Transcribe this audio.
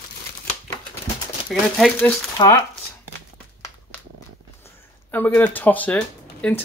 We're going to take this tat and we're going to toss it into